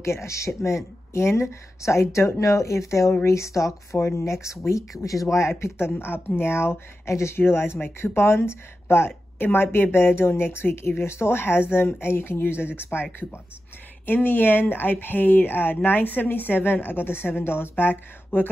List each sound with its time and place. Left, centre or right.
0.0 s speech: left
7.3 s speech: left
12.9 s speech: left
14.0 s speech: left